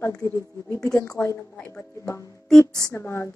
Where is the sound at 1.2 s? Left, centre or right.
Left.